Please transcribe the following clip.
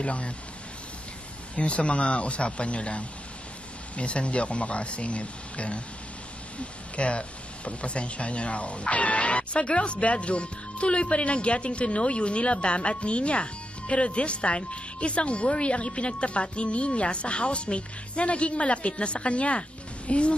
Lang yan. Yung sa mga usapan nyo lang. Minsan di ako makasingit. Ganun. Kaya, pagpasensya nyo na ako. Sa girls' bedroom, tuloy pa rin ang getting to know you nila Bam at Nina. Pero this time, isang worry ang ipinagtapat ni Nina sa housemate na naging malapit na sa kanya. Eh,